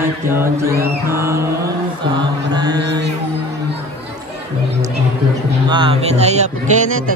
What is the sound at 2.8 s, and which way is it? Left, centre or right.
Music, right.